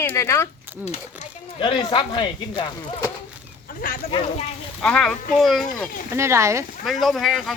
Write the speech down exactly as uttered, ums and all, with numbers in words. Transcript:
เลยเนาะ เดี๋ยวนี้ซับให้กินกัน เอาหามันปุ้ง เป็นอะไร มันลมแห้งเขา